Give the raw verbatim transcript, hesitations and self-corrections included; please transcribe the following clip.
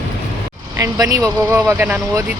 And ಬನ್ನಿ, ಇವಾಗ ಹೋಗೋವಾಗ ನಾನು ಓದಿದ.